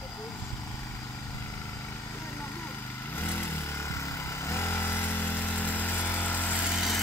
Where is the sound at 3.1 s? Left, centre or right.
Left.